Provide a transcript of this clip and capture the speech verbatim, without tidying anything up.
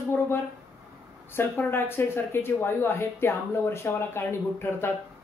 बरोबर sulphur dioxide सारखे जे वायू आहेत ते आम्ल वर्षावाला कारणीभूत ठरतात.